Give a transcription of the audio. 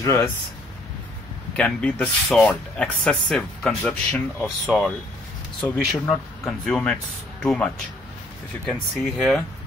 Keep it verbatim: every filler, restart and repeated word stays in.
Dangerous can be the salt, excessive consumption of salt. So we should not consume it too much. If you can see here.